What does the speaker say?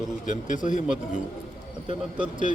करू, जनतेचंही मत घेऊ आणि त्यानंतरचे.